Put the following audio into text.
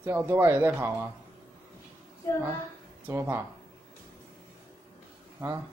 这欧多拜也在跑吗？有啊。怎么跑？啊？